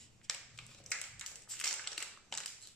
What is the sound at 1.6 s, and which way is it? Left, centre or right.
Crushing, centre.